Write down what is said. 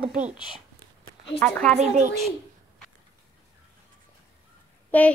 The beach. At Crabby Beach. We're